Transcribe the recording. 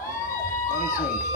Dankeschön.